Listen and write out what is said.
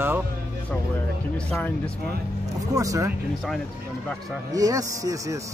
So can you sign this one? Of course, sir. Can you sign it on the back side here? Yes.